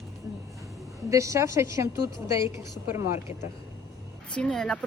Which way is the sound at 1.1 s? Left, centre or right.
Centre.